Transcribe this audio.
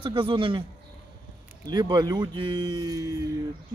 Газонами, либо люди.